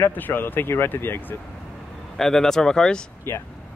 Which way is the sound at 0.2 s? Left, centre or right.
Left.